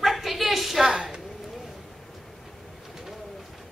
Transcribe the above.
Recognition.